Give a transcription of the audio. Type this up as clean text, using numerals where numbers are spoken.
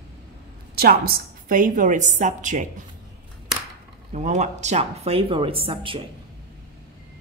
Trọng's favorite subject. Đúng không ạ? Trọng favorite subject.